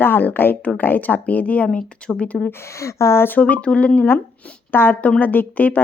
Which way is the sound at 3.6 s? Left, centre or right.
Left.